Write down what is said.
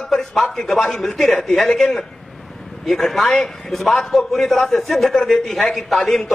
पर इस बात की गवाही मिलती रहती है, लेकिन ये घटनाएं इस बात को पूरी तरह से सिद्ध कर देती है कि तालीम तो।